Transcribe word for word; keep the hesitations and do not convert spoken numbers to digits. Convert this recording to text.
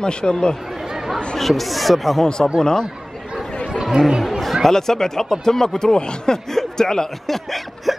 ما شاء الله. شوف السبحة هون صابون، ها؟ هلا تسبح تحطها بتمك بتروح تعلق.